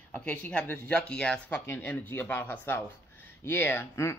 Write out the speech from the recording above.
Okay, she have this yucky ass fucking energy about herself. Yeah.